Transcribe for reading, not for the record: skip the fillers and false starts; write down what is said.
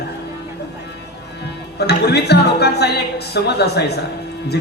पण पूर्वीचा लोकांचा एक समज असायचा. जे.